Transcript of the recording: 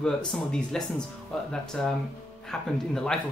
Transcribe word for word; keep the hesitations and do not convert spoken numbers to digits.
Some of these lessons uh, that um, happened in the life of